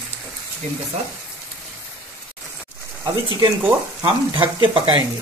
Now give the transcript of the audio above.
Chicken के साथ। अभी चिकन को हम ढक के पकाएंगे।